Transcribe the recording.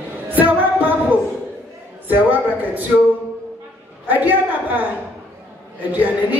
Sɛ wampapo, sɛ wabrakatuo, aduanaba, aduanani.